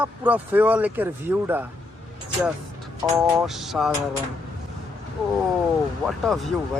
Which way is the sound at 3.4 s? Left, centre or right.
Centre.